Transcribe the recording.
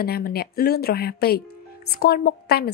ណាម្នាក់លឿនរហ័សពេក ស្គាល់មុខតែមិន